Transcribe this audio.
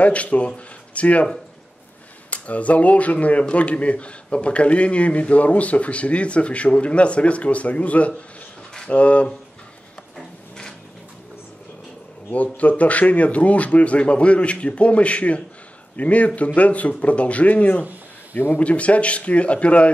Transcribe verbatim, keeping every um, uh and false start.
Что те заложенные многими поколениями белорусов и сирийцев еще во времена Советского Союза вот, отношения дружбы, взаимовыручки и помощи имеют тенденцию к продолжению, и мы будем всячески, опираясь